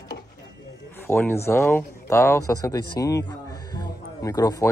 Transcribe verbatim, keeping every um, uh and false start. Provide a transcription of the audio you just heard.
Fonezão, tal, sessenta e cinco. Microfone.